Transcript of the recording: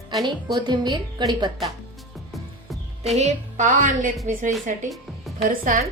आणि कोथिंबीर, कढीपत्ता. तर हे पाव आणलेत मिसळीसाठी, फरसाण.